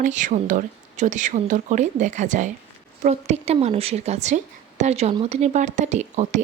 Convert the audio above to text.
অনেক সুন্দর, যদি সুন্দর করে দেখা যায়। প্রত্যেকটা মানুষের কাছে তার জন্মদিনের বার্তাটি অতি।